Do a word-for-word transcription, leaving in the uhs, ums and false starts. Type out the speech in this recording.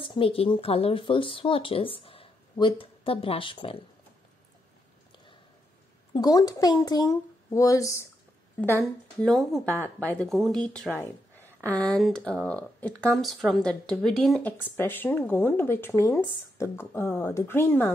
Making colorful swatches with the brush pen. Gond painting was done long back by the Gondi tribe, and uh, it comes from the Dravidian expression Gond, which means the, uh, the green mountain.